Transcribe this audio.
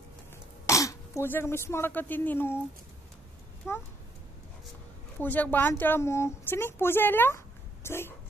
ಪೂಜೆಗೆ ಮಿಸ್ ಮಾಡಕತ್ತೀನಿ ನೀನು. ಹಾಂ, ಪೂಜೆಗೆ ಬಾ ಅಂತೇಳಮ್ಮು. ಚಿನ್ನಿ, ಪೂಜೆ ಎಲ್ಲ ಜೈ.